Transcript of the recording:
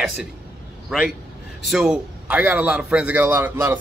City, right? So I got a lot of friends. I got a lot of